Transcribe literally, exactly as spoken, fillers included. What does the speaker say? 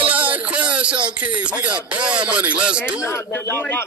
Live Crash Out Kings. We got bar money. Let's do it.